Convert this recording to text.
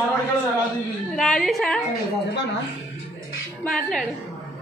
రాజేషా మాట్లాడు.